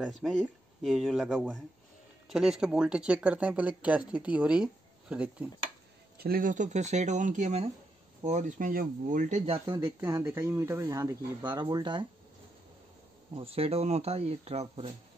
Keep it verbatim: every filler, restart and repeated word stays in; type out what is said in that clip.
इसमें ये ये जो लगा हुआ है। चलिए इसके वोल्टेज चेक करते हैं पहले क्या स्थिति हो रही है, फिर देखते हैं। चलिए दोस्तों फिर सेट ऑन किया मैंने और इसमें जो वोल्टेज जाते हुए देखते हैं, यहाँ दिखाइए मीटर पर, यहाँ देखिए बारह वोल्ट आए और सेट ऑन होता है, ये ड्रॉप हो रहा है।